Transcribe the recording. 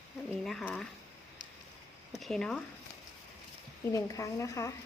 แบบนี้นะคะ โอเคเนาะ อีกหนึ่งครั้งนะคะ